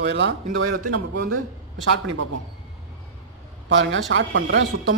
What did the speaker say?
Wire தான். இந்த ஒயரை வந்து நம்ம இப்போ வந்து ஷார்ட் பண்ணி பார்ப்போம். பாருங்கள், ஷார்ட் பண்ணுறேன், சுத்தமாக.